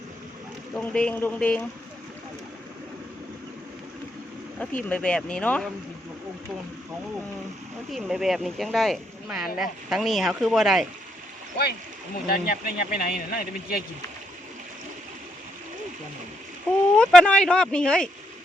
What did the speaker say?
ดงเดงดงเดง เอาทิ่มไปแบบนี้เนาะ เอาทิ่มไปแบบนี้จังได้หมานนะทั้งนี้เขาคือบ่ได้ โอ้ยหมูจะยับได้ยับไปไหนน่ะน่าจะเป็นเกียร์กิน โอ้ยปลาน้อยรอบนี้เฮ้ย